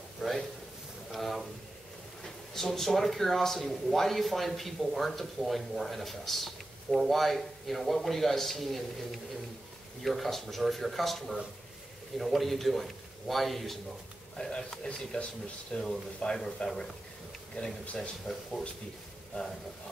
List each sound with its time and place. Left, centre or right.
0.2 s a sound: centre
2.2 s speech: centre
14.3 s speech: centre
17.9 s speech: centre